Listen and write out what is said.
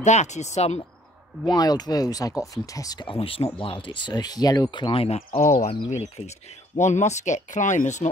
That is some wild rose I got from Tesco. Oh, it's not wild, it's a yellow climber. Oh, I'm really pleased. One must get climbers, not